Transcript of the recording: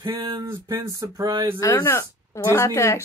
Pins, pin surprises. I don't know. We'll have to